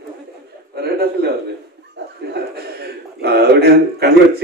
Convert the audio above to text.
പറയണ്ടല്ലേ പറഞ്ഞു. അതുകൊണ്ട് ഞാൻ കൺവേർട്ട്.